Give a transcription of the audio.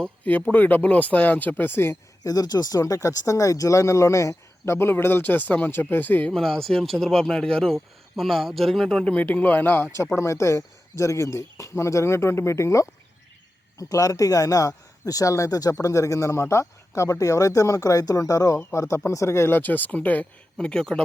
ఎప్పుడు ఈ డబ్బులు వస్తాయా అని చెప్పేసి ఎదురు చూస్తూ ఉంటే ఖచ్చితంగా ఈ జూలై నెలలోనే డబ్బులు విడుదల చేస్తామని చెప్పేసి మన సీఎం చంద్రబాబు నాయుడు గారు మొన్న జరిగినటువంటి మీటింగ్లో ఆయన చెప్పడం అయితే జరిగింది. మన జరిగినటువంటి మీటింగ్లో క్లారిటీగా ఆయన విషయాలను అయితే చెప్పడం జరిగిందనమాట. కాబట్టి ఎవరైతే మనకు రైతులు ఉంటారో వారు తప్పనిసరిగా ఇలా చేసుకుంటే మనకి యొక్క